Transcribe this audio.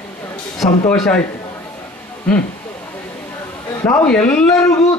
ಸಂತೋಷ ಆಯಿತು. ನಾವು ಎಲ್ಲರಿಗೂ.